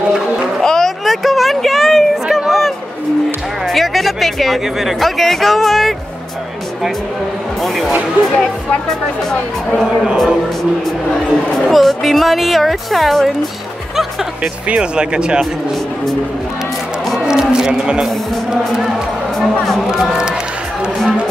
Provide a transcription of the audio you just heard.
Oh, look, come on, guys, come on. Right, you're gonna pick it. I'll give it a go. Okay, go, Mark. All right. Only one. Yes, one per person only. Will it be money or a challenge? It feels like a challenge. Tagal naman ng...